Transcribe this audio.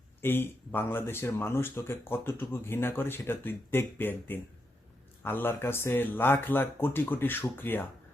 এই বাংলাদেশের মানুষ তোকে কতটুকু ঘৃণা করে সেটা তুই দেখবি একদিন। আল্লাহর কাছে লাখ লাখ কোটি কোটি শুক্রিয়া।